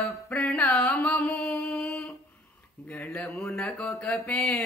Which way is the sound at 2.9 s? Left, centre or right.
Left.